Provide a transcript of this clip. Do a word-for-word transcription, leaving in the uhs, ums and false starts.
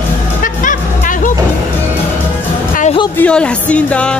I hope I hope you all are seeing that.